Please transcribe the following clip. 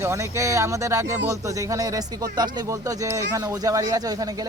অনেকে আমাদের আগে বলতো যে এখানে রেস্কিউ করতে আসলেই বলতো যে এখানে ওঝা বাড়ি আছে, ওইখানে গেলে।